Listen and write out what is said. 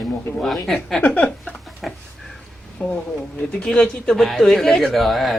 Itu kira cerita betul ke? Itu.